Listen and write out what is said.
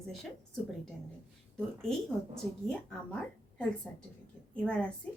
Superintendent. তো এই হচ্ছে গিয়ে আমার হেলথ সার্টিফিকেট। এবার আসি।